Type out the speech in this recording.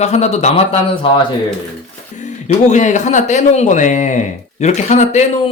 하나 더 남았다는 사실. 요거 그냥 이거 하나 떼놓은 거네. 이렇게 하나 떼놓은.